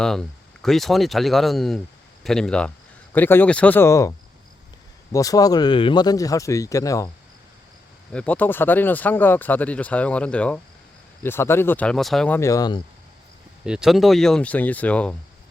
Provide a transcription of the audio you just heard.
거의 손이 잘리가는 편입니다. 그러니까 여기 서서 뭐 수확을 얼마든지 할 수 있겠네요. 보통 사다리는 삼각 사다리를 사용하는데요. 이 사다리도 잘못 사용하면 전도 위험성이 있어요.